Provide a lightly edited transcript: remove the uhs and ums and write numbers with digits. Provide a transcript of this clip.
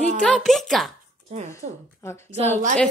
Pika Pika. Turn, tell 'em. You gotta like.